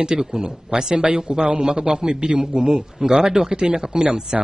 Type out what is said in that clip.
Ssentebe kuno kwasembayo okubaawo mu mwaka gwa 2001 nga wabadde wakayita emyaka 17.